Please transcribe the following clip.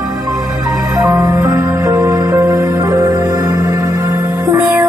Nếu.